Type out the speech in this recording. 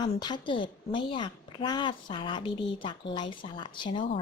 ถ้าเกิดไม่อยากพลาดสาระดีๆ จากไลฟ์สาระ Channel ของ